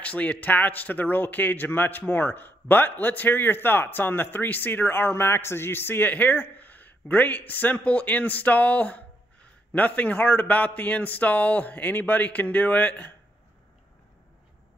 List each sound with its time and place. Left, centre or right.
0.0 s a man's voice: left